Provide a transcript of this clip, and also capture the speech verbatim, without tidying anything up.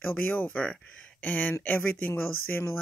It'll be over and everything will seem